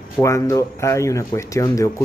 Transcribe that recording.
Cuando hay una cuestión de ocultación.